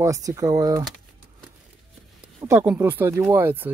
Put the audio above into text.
Пластиковая. Вот так он просто одевается.